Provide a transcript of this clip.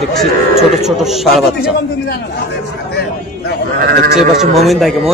দেখছি ছোট ছোট ষাঁড় বাচ্চা। আর দেখছি এপাশে মমিন ভাইকে।